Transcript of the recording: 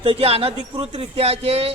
तर जे अनधिकृतरित्या जे